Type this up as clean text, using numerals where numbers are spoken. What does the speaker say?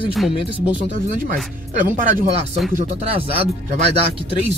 Presente momento, esse bolsão tá ajudando demais. Galera, vamos parar de enrolação, que eu já tô atrasado. Já vai dar aqui 3